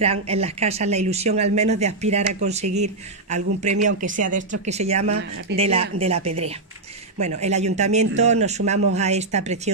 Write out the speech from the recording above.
En las casas la ilusión al menos de aspirar a conseguir algún premio, aunque sea de estos que se llama de la pedrea. Bueno, el ayuntamiento nos sumamos a esta preciosa.